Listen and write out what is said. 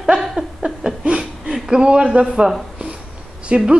Come guarda a fa? Sei brutto.